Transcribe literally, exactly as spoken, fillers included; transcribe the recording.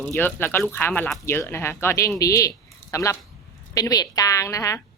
เยอะแล้วก็ลูกค้ามารับเยอะนะคะ ก็เด้งดีสำหรับเป็นเวทกลางนะคะ